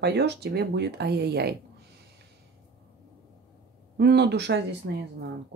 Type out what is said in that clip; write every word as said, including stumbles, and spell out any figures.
Пойдешь, тебе будет ай-яй-яй. Но душа здесь наизнанку.